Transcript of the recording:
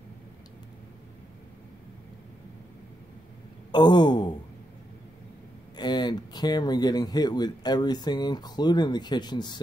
Oh! And Cameron getting hit with everything, including the kitchen sink.